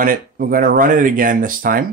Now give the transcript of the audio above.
We're going to run it again this time.